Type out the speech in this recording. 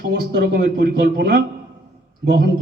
সমস্ত রকমের পরিকল্পনা গ্রহণ।